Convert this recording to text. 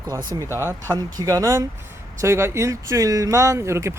것 같습니다. 단 기간은 저희가 일주일만 이렇게.